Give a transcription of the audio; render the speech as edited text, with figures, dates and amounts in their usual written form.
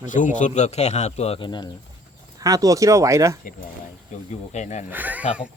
สูงสุดก็แค่ห้าตัวแค่นั้นแหละ ห้าตัวคิดว่าไหวเหรอ คิดว่าไว้อยู่แค่นั้นแหละถ้าหก